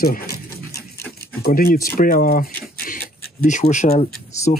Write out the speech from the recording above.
So we continue to spray our dishwasher soap.